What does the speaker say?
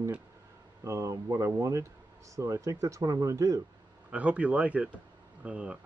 What I wanted. So I think that's what I'm going to do. I hope you like it.